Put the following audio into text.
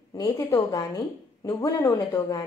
నేతితో గాని నువ్వుల నూనెతో గాని.